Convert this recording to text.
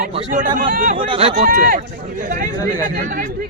করছে।